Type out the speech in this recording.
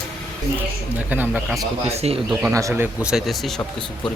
দেখেন আমরা কাজ করতেছি, দোকান আসলে গুছাইতেছি, সব কিছু।